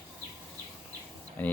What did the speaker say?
อันนี้